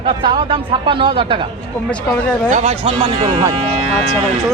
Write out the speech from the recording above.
চাওয়া দাম 56,000 টাকা। কম বেশি করা যায় ভাই? হ্যাঁ ভাই, সম্মানই করবো ভাই। আচ্ছা ভাই।